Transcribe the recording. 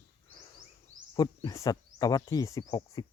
พุทธศตวรรษที่ 16